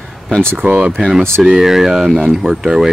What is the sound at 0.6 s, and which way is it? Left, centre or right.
Speech, right.